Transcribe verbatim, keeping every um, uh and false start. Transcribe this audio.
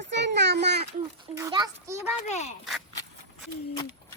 নামা গাছ কিভাবে?